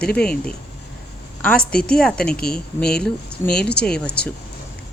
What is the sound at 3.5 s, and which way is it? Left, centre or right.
Speech, left.